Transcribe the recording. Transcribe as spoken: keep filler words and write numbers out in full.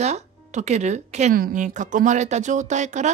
溶ける剣に囲まれた状態から。